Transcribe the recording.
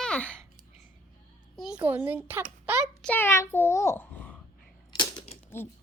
이거는 다 가짜라고.